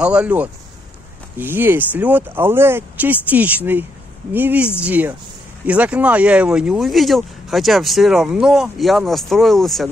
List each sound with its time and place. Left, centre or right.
0.0 s speech: centre